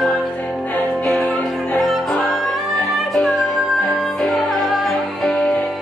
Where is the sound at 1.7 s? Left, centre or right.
Centre.